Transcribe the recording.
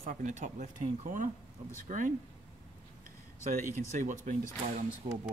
Up in the top left hand corner of the screen so that you can see what's being displayed on the scoreboard.